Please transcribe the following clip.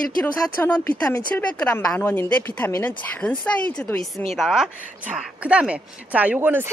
1kg 4,000원, 비타민 700g 10,000원인데 비타민은 작은 사이즈도 있습니다. 자, 그 다음에 자, 요거는.